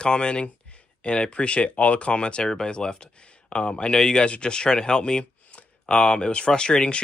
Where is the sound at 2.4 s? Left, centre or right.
Left.